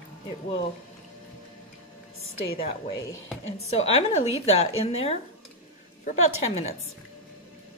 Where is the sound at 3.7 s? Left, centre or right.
Left.